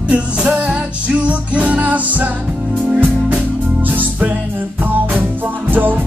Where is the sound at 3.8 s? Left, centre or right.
Right.